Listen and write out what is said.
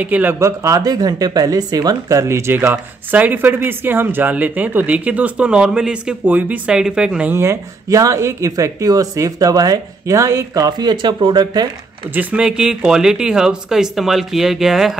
के लगभग आधे घंटे पहले सेवन कर लीजिएगा। साइड इफेक्ट भी इसके हम जान लेते हैं। तो देखिए दोस्तों, नॉर्मली इसके कोई भी साइड इफेक्ट नहीं है। यहाँ एक इफेक्टिव और सेफ दवा है। यहाँ एक काफ़ी अच्छा प्रोडक्ट है जिसमें कि क्वालिटी हर्ब्स का इस्तेमाल किया गया है।